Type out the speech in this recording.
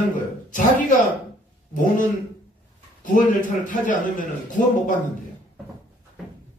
거예요. 자기가 모는 구원 열차를 타지 않으면 구원 못 받는데요.